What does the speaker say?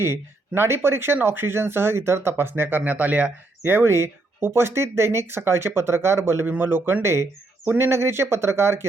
नाडी परीक्षण, ऑक्सिजनसह इतर तपासण्या करण्यात आल्या. यावेळी उपस्थित दैनिक सकाळचे पत्रकार बलभीम लोखंडे, पुण्यनगरीचे पत्रकार.